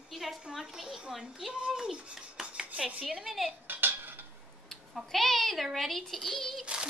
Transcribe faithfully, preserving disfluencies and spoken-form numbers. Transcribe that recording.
You guys can watch me eat one. Yay! Okay, see you in a minute. Okay, they're ready to eat.